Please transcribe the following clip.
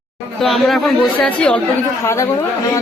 তো আমরা এখন বসে আছি, অল্প কিছু খাওয়া দাওয়া করবো।